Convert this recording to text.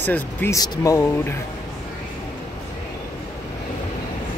It says beast mode.